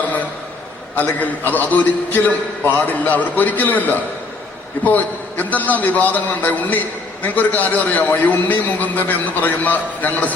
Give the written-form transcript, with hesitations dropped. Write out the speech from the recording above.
അല്ലെങ്കിൽ അതൊരിക്കലും പാടില്ല, അവർക്കൊരിക്കലുമില്ല. ഇപ്പോ എന്തെല്ലാം വിവാദങ്ങളുണ്ടായി. ഉണ്ണി, നിങ്ങൾക്കൊരു കാര്യം അറിയാമോ? ഈ ഉണ്ണി മുകുന്ദൻ എന്ന് പറയുന്ന ഞങ്ങളുടെ